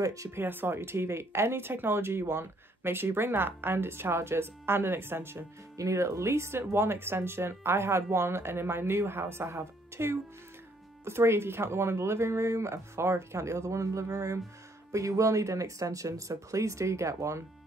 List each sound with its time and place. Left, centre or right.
0.0 s speech: right
0.4 s speech: right
5.8 s speech: right